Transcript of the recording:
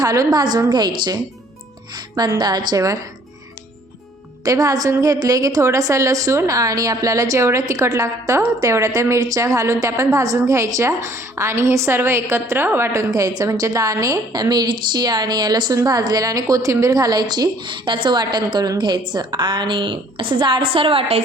घालून भाजून घ्यायचे मंद आचेवर. ते भाजून घेतले की थोडंसं लसूण आणि आपल्याला जेवढं तिखट लागतं तेवढ्या त्या मिरच्या घालून त्या पण भाजून घ्यायच्या आणि हे सर्व एकत्र वाटून घ्यायचं. म्हणजे दाणे, मिरची आणि लसूण भाजलेला आणि कोथिंबीर घालायची, याचं वाटण करून घ्यायचं आणि असं जाडसर वाटायचं.